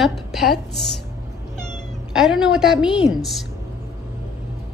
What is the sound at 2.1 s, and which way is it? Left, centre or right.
A woman's voice, centre.